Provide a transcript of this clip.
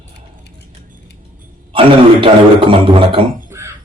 அண்ணன் உள்ளிட்ட அனைவருக்கும் அன்பு வணக்கம்.